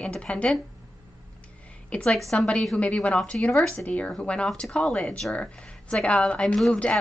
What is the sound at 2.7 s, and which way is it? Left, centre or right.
Speech, centre.